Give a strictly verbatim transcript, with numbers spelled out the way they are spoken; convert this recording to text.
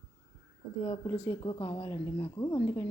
కొద్దిగా పులుసు ఎక్కువ కావాలండి మాకు, అందుకని.